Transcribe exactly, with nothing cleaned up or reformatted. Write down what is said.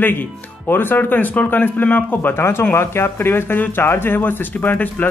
मिलेगी। और इस अपडेट को इंस्टॉल करने से पहले मैं आपको बताना चाहूंगा कि आपके डिवाइस का जो चार्ज है वो sixty percentage plus.